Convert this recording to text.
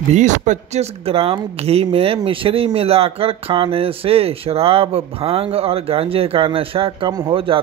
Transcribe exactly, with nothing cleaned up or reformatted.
बीस पच्चीस ग्राम घी में मिश्री मिलाकर खाने से शराब, भांग और गांजे का नशा कम हो जाता।